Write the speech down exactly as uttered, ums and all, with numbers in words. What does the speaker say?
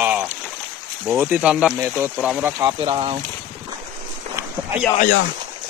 बहुत ही ठंडा, मैं तो थोड़ा मोड़ा खा पी रहा हूँ। आया आया।